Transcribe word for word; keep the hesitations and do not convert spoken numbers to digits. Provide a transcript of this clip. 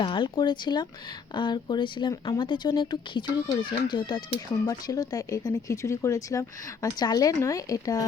ডাল করেছিলাম, আর করেছিলাম আমাদের জন্য একটু খিচুড়ি করেছিলাম, যেহেতু আজকে সোমবার ছিল তাই এখানে খিচুড়ি করেছিলাম। আর চালের নয়, এটা।